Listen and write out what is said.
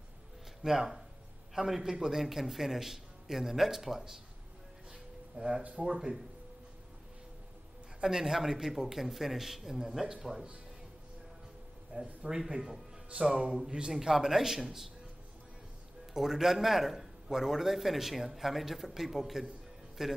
Now, how many people then can finish in the next place? That's 4 people. And then how many people can finish in the next place? That's 3 people. So using combinations, order doesn't matter what order they finish in, how many different people could fit in.